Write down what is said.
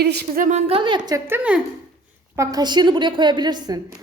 Bize mangal yakacak değil mi? Bak kaşığını buraya koyabilirsin.